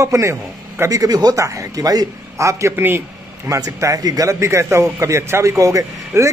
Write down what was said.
अपने हो। कभी कभी होता है कि भाई आपकी अपनी मानसिकता है कि गलत भी कहता हो, कभी अच्छा भी कहोगे, लेकिन।